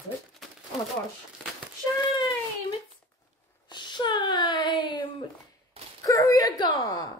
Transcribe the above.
Oh my gosh. Shame! It's shame! Korea.